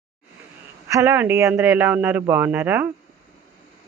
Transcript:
Hello అండి, అందరూ ఎలా ఉన్నారు? బాగున్నారా?